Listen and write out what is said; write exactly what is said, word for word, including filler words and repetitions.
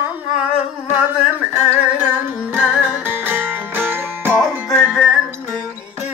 Ağladım erenler, aldı beni.